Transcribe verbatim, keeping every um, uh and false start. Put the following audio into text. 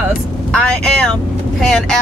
I am Pan